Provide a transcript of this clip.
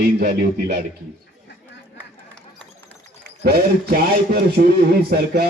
बहीण झाली होती लाडकी. पर चाय पर शुरू हुई सरकार.